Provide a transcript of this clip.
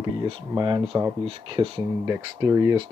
Mind Zombies, Kissing, Dexterius,